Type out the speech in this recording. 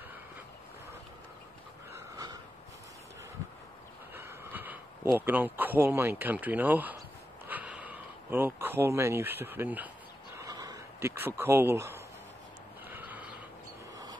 Walking on coal mine country now, where all coal men used to have been dig for coal.